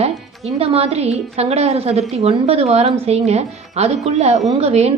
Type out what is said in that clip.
இந்த மாதிரி சங்கடஹர சதுர்த்தி 9 வாரம் செய்யுங்க. அதுக்குள்ளே உங்கள்.